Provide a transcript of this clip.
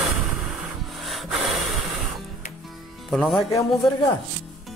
Pues no se queda muy delgada.